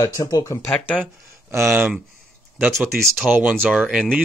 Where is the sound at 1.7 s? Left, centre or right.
Centre.